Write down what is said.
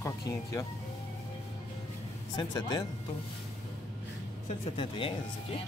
Coquinha aqui, ó. 170? Tô. 170 ienes esse aqui?